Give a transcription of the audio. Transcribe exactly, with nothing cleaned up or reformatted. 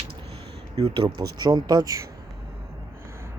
Jutro posprzątać.